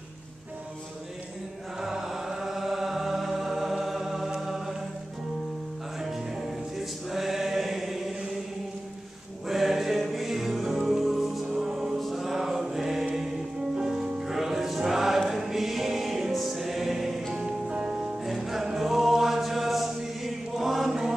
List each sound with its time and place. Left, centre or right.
1.8 s chant: centre
5.9 s music: centre
9.5 s music: centre
17.3 s music: centre
18.2 s music: centre